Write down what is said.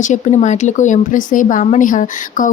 చెప్పిన మాటలకు ఇంప్రెస్ అయ్యి బామ్మని.